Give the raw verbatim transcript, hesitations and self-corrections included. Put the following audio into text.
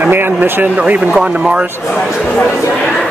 A manned mission or even gone to Mars?